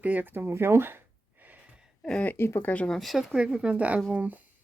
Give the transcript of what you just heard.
Jak to mówią. I pokażę Wam w środku, jak wygląda album.